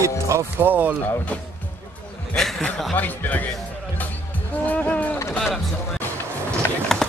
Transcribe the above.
Of all. Midagi.